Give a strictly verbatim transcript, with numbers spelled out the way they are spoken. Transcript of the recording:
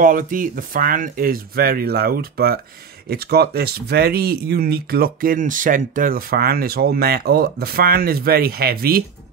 Quality, the fan is very loud, but it's got this very unique looking center. The fan is all metal. The fan is very heavy.